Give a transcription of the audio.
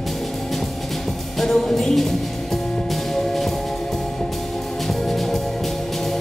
I don't need.